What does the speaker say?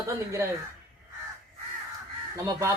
தான் திங்கிறாங்க. நம்ம.